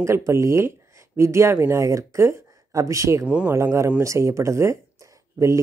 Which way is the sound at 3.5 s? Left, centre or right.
Right.